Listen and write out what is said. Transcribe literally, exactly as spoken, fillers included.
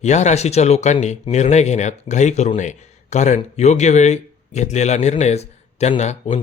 या राशीच्या लोकांनी निर्णय घेण्यात घाई करू नये, कारण योग्य वेळी घेतलेला निर्णयच त्यांना.